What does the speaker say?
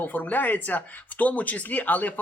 Оформляється, в тому числі, але.